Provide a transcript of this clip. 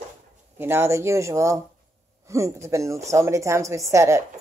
You know, the usual. It's been so many times we've said it.